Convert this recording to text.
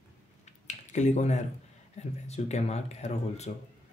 Click on arrow and friends, you can mark arrow also.